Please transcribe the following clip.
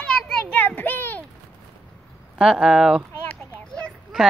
I have to go pee. Uh-oh. I have to go pee. Okay.